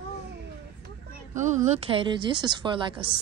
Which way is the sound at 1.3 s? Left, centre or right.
Right.